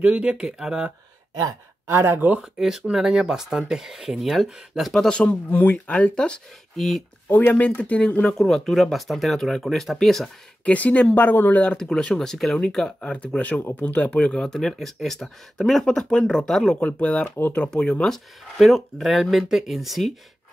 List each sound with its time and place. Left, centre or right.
0.0 s speech: centre
1.4 s speech: right
2.1 s speech: right
2.6 s speech: centre
5.1 s speech: centre
5.5 s speech: left
7.2 s speech: left
8.4 s speech: centre
10.6 s speech: centre
11.6 s speech: centre
16.8 s speech: centre